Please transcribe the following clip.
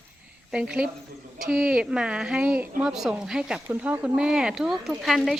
เป็นคลิปที่มาให้มอบส่งให้กับคุณพ่อคุณแม่ทุกทุกท่านได้